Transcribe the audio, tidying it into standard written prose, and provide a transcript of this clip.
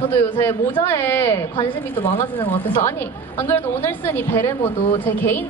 저도 요새 모자에 관심이 또 많아지는 것 같아서, 아니 안 그래도 오늘 쓴 이 베레모도 제 개인.